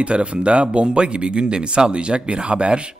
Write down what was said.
Tarafında bomba gibi gündemi sallayacak bir haber.